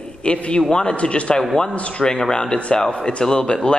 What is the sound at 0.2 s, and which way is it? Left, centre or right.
A man's voice, left.